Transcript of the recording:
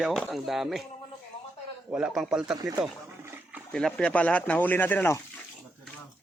Oh, ang dami. Wala pang paltat nito. Tilapia pa lahat na huli natin, ano?